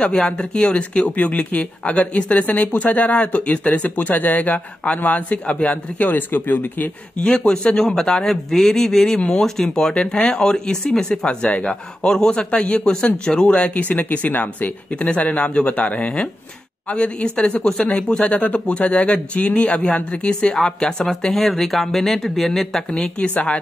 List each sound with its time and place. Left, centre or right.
0.0 s speech: centre; by 6.9 s left
7.2 s a man's voice: centre
13.6 s a man's voice: left; by 23.1 s centre
23.1 s speech: left